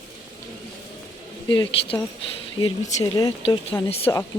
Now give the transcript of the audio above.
Bir kitap 20 TL, 4 tanesi 60.